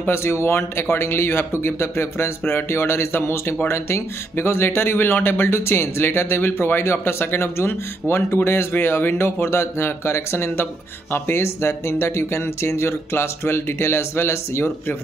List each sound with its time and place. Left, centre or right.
0.1 s speech: left